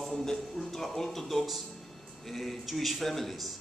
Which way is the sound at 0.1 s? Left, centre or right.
Centre.